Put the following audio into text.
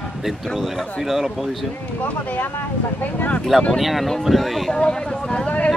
Dentro de la fila de la oposición y la ponían a nombre de